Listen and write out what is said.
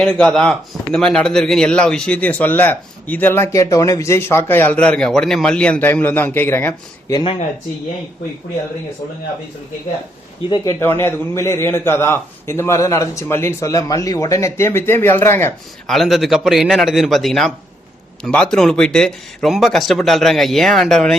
ரேணுகா தான் இந்த மாதிரி நடந்திருக்குன்னு எல்லா விஷயத்தையும் சொல்ல, இதெல்லாம் கேட்ட உடனே விஜய் ஷாக்காகி அழுறாருங்க. உடனே மல்லி அந்த டைம்ல வந்து அவங்க கேட்குறாங்க, என்னங்க ஆச்சு, ஏன் இப்போ இப்படி அழுறீங்க சொல்லுங்க அப்படின்னு சொல்லி கேட்க, இதை கேட்ட உடனே அது உண்மையிலே ரேணுகா தான், இந்த மாதிரி தான் நடந்துச்சு மல்லின்னு சொல்ல, மல்லி உடனே தேம்பி தேம்பி அழுறாங்க. அழுந்ததுக்கு அப்புறம் என்ன நடக்குதுன்னு பாத்தீங்கன்னா, பாத்ரூம்ல போயிட்டு ரொம்ப கஷ்டப்பட்டு அழுறாங்க. ஏன் ஆண்டவனே